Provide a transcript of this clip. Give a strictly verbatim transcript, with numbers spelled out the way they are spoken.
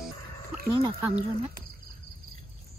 Miếng đậu phộng vô nữa.